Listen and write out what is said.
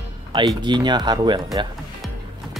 IG-nya Harwell ya.